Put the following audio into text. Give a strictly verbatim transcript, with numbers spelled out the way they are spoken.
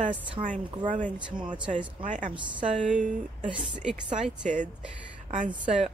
First time growing tomatoes. I am so excited, and so